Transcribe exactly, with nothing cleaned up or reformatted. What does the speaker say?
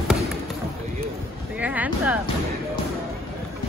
Put your hands up.